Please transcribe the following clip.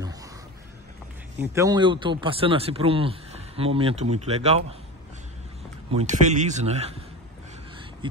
Então eu tô passando assim por um momento muito legal, muito feliz, né? E